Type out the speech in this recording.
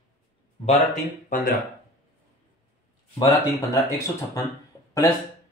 12 3 15, 12 3 15, 156 plus.